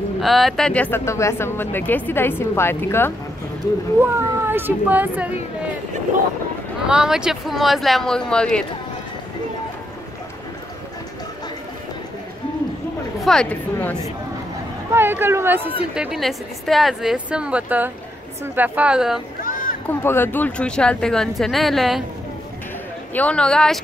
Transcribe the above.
Tanti asta tot vrea să-mi vândă chestii, dar e simpatică. Wow, și păsările! Mamă, ce frumos le-am urmărit! Foarte frumos! Pare că lumea se simte bine, se distrează, e sâmbătă, sunt pe afară, cumpără dulciuri și alte râncenele. E un oraș.